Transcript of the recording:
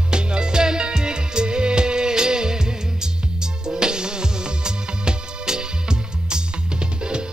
Innocent victims.